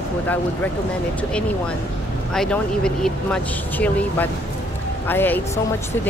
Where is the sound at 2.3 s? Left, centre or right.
Centre.